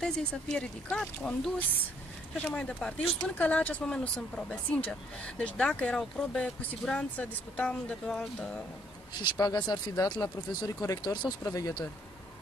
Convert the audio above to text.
Tezei să fie ridicat, condus și așa mai departe. Eu spun că la acest moment nu sunt probe, sincer. Deci dacă erau probe, cu siguranță discutam de pe o altă. Și șpaga s-ar fi dat la profesorii corectori sau supraveghetori?